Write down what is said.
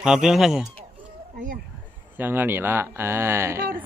好，不用客气。哎呀，香格里拉，哎。